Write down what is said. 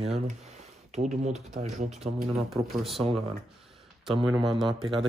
Todo mundo que tá junto, tamo indo numa proporção, galera. Tamo indo numa pegada.